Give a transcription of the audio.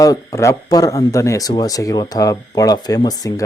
Wrapper ಅಂತಾನೆ ಹೆಸರುವಾಸಿಯಾಗಿರುವಂತಹ ಬಹಳ famous singer.